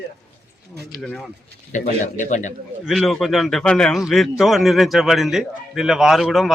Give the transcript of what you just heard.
వీళ్ళు కొంచెం డిఫెండ్ వీరితో నిర్ణయించబడింది. దీనిలో వారు కూడా.